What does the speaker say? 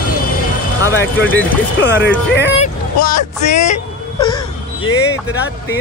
अब actual date. ये इतना तेज।